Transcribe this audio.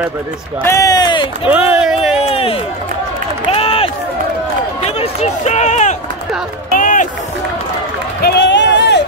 This guy. Hey! Hey! Rice! Give us your shirt! Rice! Come on, hey!